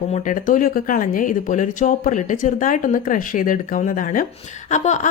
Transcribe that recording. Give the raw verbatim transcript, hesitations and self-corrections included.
അപ്പോൾ മുട്ടയുടെ തൊലിയൊക്കെ കളഞ്ഞ് ഇതുപോലെ ഒരു ചോപ്പറിലിട്ട് ചെറുതായിട്ടൊന്ന് ക്രഷ് ചെയ്തെടുക്കാവുന്നതാണ്. അപ്പോൾ.